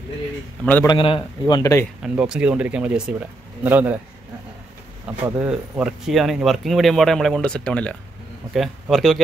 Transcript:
നമ്മളതിവിടെ ഇങ്ങനെ ഈ വണ്ടിയുടെ അൺബോക്സിങ് ചെയ്തുകൊണ്ടിരിക്കുക നമ്മൾ ജേഴ്സി ഇവിടെ ഇന്നലെ വന്നല്ലേ. അപ്പോൾ അത് വർക്ക് ചെയ്യാൻ വർക്കിംഗ് വീഡിയോ പാടെ നമ്മളെ കൊണ്ട് സെറ്റ് ആവണില്ല. ഓക്കെ, വർക്ക് നോക്കി.